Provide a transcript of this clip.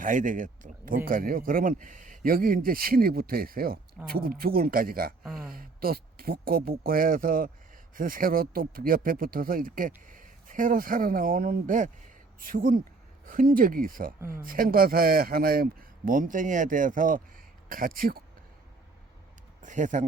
봐야 되겠어. 볼 거 아니에요. 그러면 여기 이제 신이 붙어 있어요. 죽은 가지가. 또 붙고 붙고 해서 새로 또 옆에 붙어서 이렇게 새로 살아나오는데 죽은 흔적이 있어. 생과사의 하나의 몸뚱이에 대해서 같이 세상.